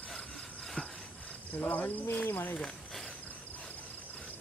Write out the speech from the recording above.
เดี๋ยวรอให้มีมาเลยจ้ะ